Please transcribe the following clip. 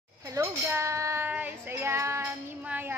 Hello guys! Ayan, Mimay.